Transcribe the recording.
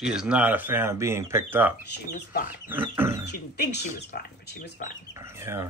She is not a fan of being picked up. She was fine. She didn't think she was fine, but she was fine. Yeah.